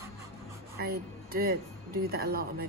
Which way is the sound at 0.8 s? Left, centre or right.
Right.